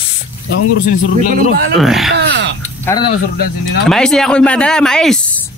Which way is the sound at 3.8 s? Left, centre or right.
Centre.